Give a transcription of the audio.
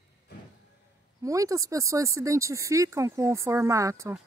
Muitas pessoas se identificam com o formato.